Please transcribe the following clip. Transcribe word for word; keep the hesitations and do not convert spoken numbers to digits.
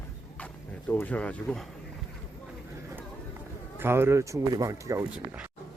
네, 또 오셔가지고 가을을 충분히 만끽하고 있습니다.